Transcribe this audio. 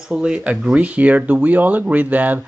Fully agree here. Do we all agree that